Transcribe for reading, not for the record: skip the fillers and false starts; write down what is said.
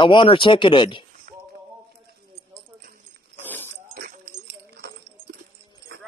I want her ticketed.